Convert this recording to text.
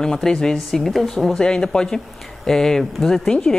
Três vezes seguidas, você ainda pode, você tem direito.